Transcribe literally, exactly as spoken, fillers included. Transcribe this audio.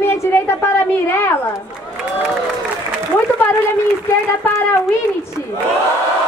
Minha direita para Mirella. Muito barulho à minha esquerda para a Winit.